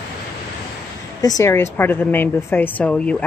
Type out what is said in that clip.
This area is part of the main buffet, so you